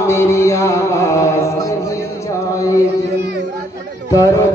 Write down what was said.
मेरी आवाज नहीं जाएगी।